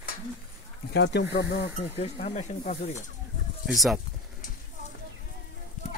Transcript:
Ela tem um problema com o queixo, tava mexendo com a zuriga. Exato.